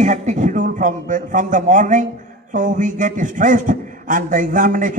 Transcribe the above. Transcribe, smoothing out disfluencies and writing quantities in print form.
Hectic schedule from the morning, so we get stressed and the examination.